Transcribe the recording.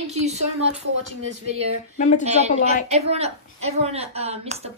Thank you so much for watching this video. Remember to drop a like. Everyone at Mr.